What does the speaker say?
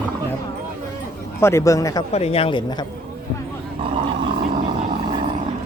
นะครับ พ่อได้เบิ่งนะครับพ่อได้ย่างเหรียญนะครับ